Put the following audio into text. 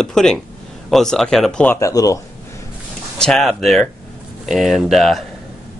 The pudding. Oh, so I kind of pull off that little tab there, and.